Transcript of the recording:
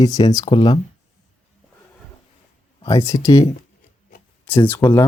Change করলাম, ICT change করলাম।